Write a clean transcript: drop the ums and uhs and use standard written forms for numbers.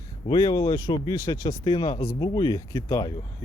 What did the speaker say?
Виявилося, що більша частина зброї Китаю.